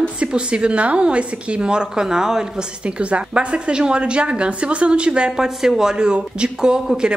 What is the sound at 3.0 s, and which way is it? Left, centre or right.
A woman's voice, centre.